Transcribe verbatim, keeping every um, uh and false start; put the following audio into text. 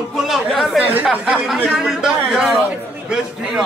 Pull up. Best.